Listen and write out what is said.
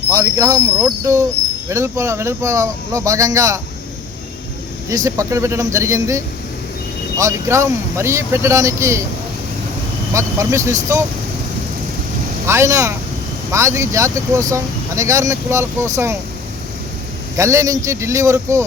ఆ విగ్రహం రోడ్డు వెడల్పులో భాగంగా తీసి పక్కన పెట్టడం జరిగింది. ఆ విగ్రహం మరీ పెట్టడానికి మాకు పర్మిషన్ ఇస్తూ ఆయన మాదిగ జాతి కోసం, అణగారిన కులాల కోసం గల్లీ నుంచి ఢిల్లీ వరకు.